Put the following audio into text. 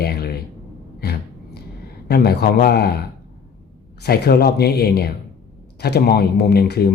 ดงเลย นะครับ นั่นหมายความว่า cycle รอบนี้เองเนี่ย ถ้าจะมองอีกมุมหนึ่งคือ